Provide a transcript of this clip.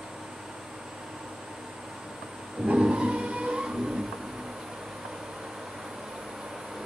(no speech)